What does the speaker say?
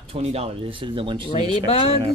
$20. This is the one she's Ladybug.